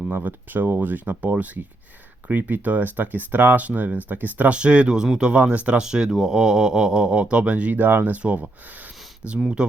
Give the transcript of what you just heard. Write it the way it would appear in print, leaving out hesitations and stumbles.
Nawet przełożyć na polski. Creepy to jest takie straszne, więc takie straszydło, zmutowane straszydło. O, o, o, o, o, to będzie idealne słowo. Zmutowane.